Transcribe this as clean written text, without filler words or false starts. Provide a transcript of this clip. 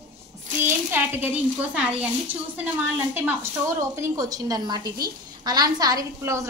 Same category ఇంకో శారీ అండి. చూసిన వాళ్ళంటే మా స్టోర్ ఓపెనింగ్కి వచ్చిందనమాట ఇది. అలాంటి శారీ విత్ బ్లౌజ్.